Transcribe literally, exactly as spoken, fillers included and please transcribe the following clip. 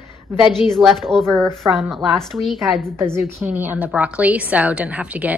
Veggies left over from last week. I had the zucchini and the broccoli, so didn't have to get